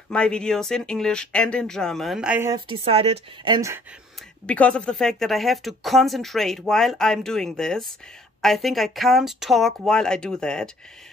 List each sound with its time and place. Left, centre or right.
0.1 s speech: centre
2.7 s a woman's voice: right
4.5 s speech: centre